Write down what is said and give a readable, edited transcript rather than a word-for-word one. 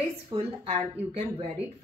Graceful and you can wear it.